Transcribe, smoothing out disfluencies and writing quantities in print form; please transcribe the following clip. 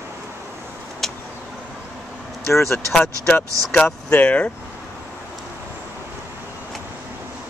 There is a touched up scuff there.